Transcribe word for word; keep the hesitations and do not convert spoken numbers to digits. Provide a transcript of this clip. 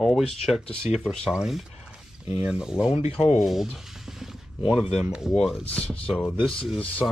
Always check to see if they're signed. And lo and behold, one of them was. So this is signed.